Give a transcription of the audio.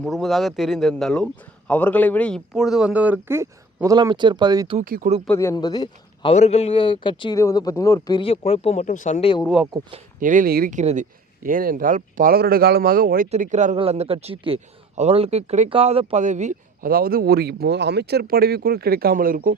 முழுவதாக தெரிந்திருந்தாலும் அவர்களை விட இப்பொழுது வந்தவருக்கு முதலமைச்சர் பதவி தூக்கி கொடுப்பது என்பது அவர்கள் கட்சியிலே வந்து பார்த்திங்கன்னா ஒரு பெரிய குழப்பம் மற்றும் சண்டையை உருவாக்கும் நிலையில் இருக்கிறது. ஏனென்றால் பல வருட காலமாக உழைத்திருக்கிறார்கள் அந்த கட்சிக்கு. அவர்களுக்கு கிடைக்காத பதவி, அதாவது ஒரு அமைச்சர் பதவி கூட கிடைக்காமல் இருக்கும்.